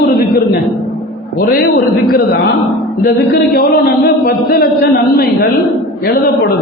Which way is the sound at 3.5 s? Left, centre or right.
Left.